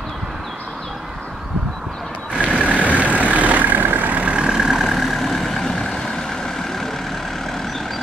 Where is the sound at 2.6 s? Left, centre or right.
Right.